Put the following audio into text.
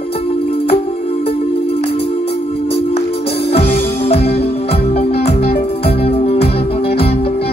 (no speech)